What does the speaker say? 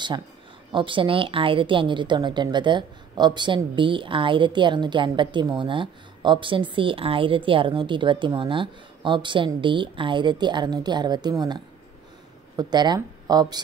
Option A 1599, option B 1653, option C 1623, option D 1663. ഉത്തരം option